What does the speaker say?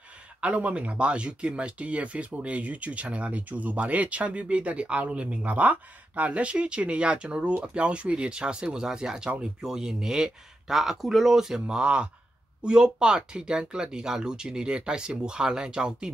အားလုံးပဲမင်္ဂလာပါ။ UK Match Day ရဲ့ Facebook နဲ့ YouTube Channel ကနေကြိုဆိုပါရစေ။ Champion ပရိသတ်တွေအားလုံးလည်းမင်္ဂလာပါ။ဒါလက်ရှိအခြေအနေအရကျွန်တော်တို့အပြောင်းရွှေ့တွေတခြားစိတ်ဝင်စားစရာအကြောင်းတွေပြောရင်းနဲ့ဒါအခုလောလောဆယ်မှာဥရောပထိပ်တန်းကလပ်တွေကလိုချင်နေတဲ့တိုက်စစ်မှူးဟာလန်အကြောင်းသိ